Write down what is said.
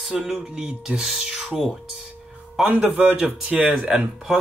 Absolutely distraught, on the verge of tears and